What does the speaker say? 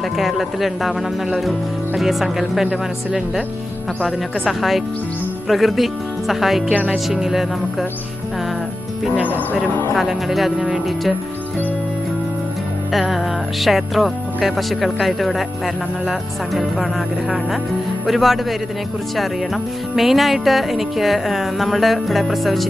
കേരളത്തിൽ ഉണ്ടാവണം എന്നുള്ളൊരു വലിയ സങ്കല്പം എന്റെ മനസ്സിലുണ്ട്. അപ്പോൾ അതിനൊക്കെ പ്രകൃതി സഹായിക്കുകയാണ് വെച്ചെങ്കിൽ നമുക്ക് പിന്നെ വരും കാലങ്ങളിൽ അതിന് വേണ്ടിയിട്ട് ക്ഷേത്രമോ ഒക്കെ പശുക്കൾക്കായിട്ട് ഇവിടെ വരണം എന്നുള്ള സങ്കല്പമാണ്, ആഗ്രഹമാണ്. ഒരുപാട് പേര് ഇതിനെക്കുറിച്ച് അറിയണം. മെയിനായിട്ട് എനിക്ക് നമ്മളുടെ ഇവിടെ പ്രസവിച്ചിരിക്കുന്ന